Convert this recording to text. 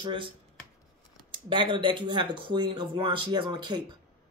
Back of the deck, you have the Queen of Wands. She has on a cape.